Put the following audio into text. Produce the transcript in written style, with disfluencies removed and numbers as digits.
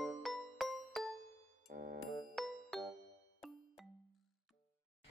(no speech)